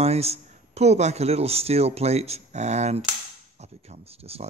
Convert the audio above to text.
Pull back a little steel plate and up it comes, just like